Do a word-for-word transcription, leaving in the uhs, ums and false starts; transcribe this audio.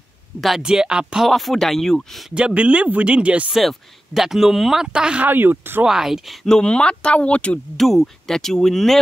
That they are powerful than you. They believe within themselves that no matter how you tried, no matter what you do, that you will never.